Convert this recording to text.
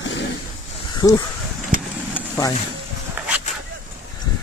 Fain.